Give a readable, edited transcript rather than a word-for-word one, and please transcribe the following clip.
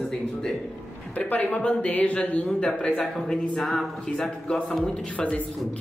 Dentro dele. Preparei uma bandeja linda pra Isaac organizar, porque Isaac gosta muito de fazer skincare.